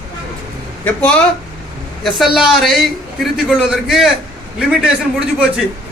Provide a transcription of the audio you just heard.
எப்போ எஸ்எல்ஆரை திருத்திக் கொள்வதற்கு லிமிட்டேஷன் முடிஞ்சு போச்சு.